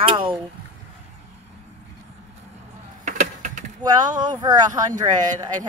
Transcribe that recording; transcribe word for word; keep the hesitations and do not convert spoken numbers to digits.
Wow. Well over a hundred, I'd